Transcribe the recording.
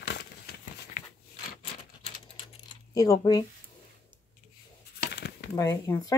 Here you go, Bree. Right in front.